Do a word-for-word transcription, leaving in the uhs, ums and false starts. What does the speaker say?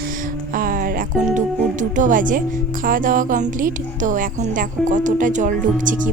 আর এখন দুপুর দুটো বাজে, খাওয়া দাওয়া কমপ্লিট। তো এখন দেখো কতটা জল ঢুকছে কি।